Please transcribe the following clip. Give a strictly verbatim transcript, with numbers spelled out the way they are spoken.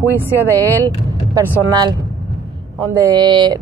Juicio de él personal, donde.